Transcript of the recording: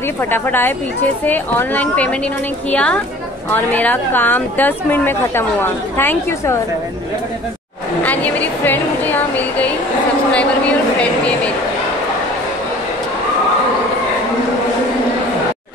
ये फटाफट आए पीछे से, ऑनलाइन पेमेंट इन्होंने किया और मेरा काम 10 मिनट में ख़त्म हुआ। Thank you sir. And ये मेरी फ्रेंड मुझे यहाँ मिल गई, सब्सक्राइबर भी और फ्रेंड भी है मेरी।